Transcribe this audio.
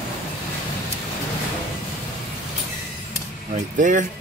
Right there.